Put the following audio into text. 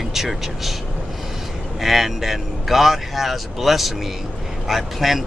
Churches. And then God has blessed me. I plant.